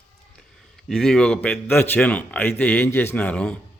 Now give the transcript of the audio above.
ఇది ఒక పెద్ద చేను. అయితే ఏం చేసినారు?